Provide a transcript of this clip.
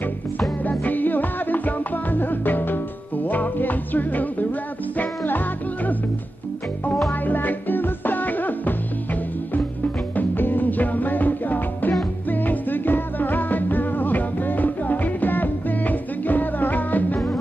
Said I see you having some fun, walking through the roughs and hackles, oh, island in the sun. In Jamaica, get things together right now. Jamaica, get things together right now.